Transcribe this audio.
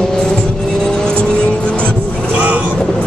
Wow.